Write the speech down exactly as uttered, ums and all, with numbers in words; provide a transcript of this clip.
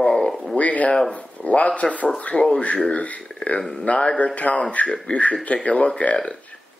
Well, we have lots of foreclosures in Niagara Township. You should take a look at it.